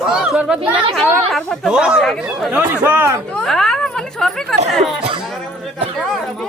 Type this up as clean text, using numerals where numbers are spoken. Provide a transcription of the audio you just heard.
শরবত খাওয়া, তারপর তো আগে তো আর মানে সরবে কথা।